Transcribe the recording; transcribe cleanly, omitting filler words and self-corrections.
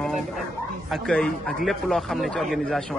Accueil ak lépp loo xam ne ci organisation.